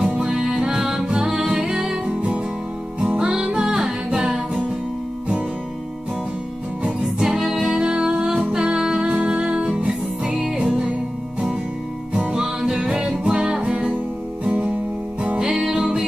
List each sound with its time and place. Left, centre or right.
0.0 s music: right
2.0 s music: right
3.2 s music: centre
7.2 s music: centre
12.1 s music: right